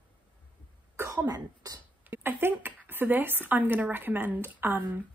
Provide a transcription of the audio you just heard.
Comment. I think for this, I'm going to recommend